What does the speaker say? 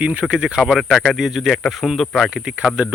300 KG খাবারের টাকা দিয়ে যদি একটা সুন্দর প্রাকৃতিক খাদ্যের।